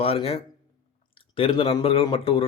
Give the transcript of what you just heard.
பாருங்கள். தெரிந்த நண்பர்கள் மற்றும்.